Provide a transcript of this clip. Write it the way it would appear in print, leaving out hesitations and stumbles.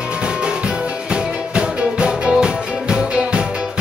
Ligger kvar och går på krogen.